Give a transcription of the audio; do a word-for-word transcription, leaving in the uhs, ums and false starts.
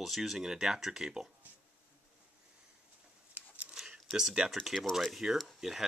Using an adapter cable. This adapter cable right here, it has